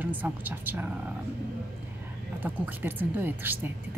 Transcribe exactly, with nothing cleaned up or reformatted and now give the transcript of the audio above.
Нь сонгож авч одоо Google дээр зөндөө байдаг штэ. Тэд.